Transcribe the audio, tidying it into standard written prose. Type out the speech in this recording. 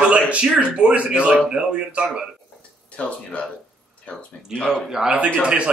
Like, cheers, boys. And he's like, no, we got to talk about it. Tells me about it. Tells me. You know, I think it tastes like.